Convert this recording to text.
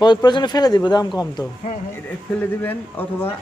প্রয়োজনে ফেলে দিব, দাম কম তো। হ্যাঁ হ্যাঁ, ফেলে দিবেন অথবা।